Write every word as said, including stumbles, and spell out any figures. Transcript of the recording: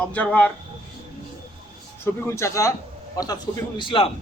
Observer Shafiqul চাচা, অর্থাৎ শফিকুল ইসলাম।